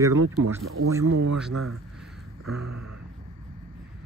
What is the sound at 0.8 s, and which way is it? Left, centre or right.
Speech, right.